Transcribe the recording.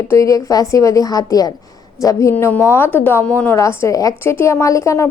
তৈরি এক ফ্যাসিবাদী হাতিয়ার, যা ভিন্ন মত দমন ও রাষ্ট্রের একচেটিয়া মালিকানার।